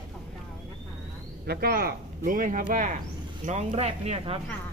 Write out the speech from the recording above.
ของเรานะคะ แล้วก็รู้ไหมครับว่าน้องแรดเนี่ยครับ ค่ะ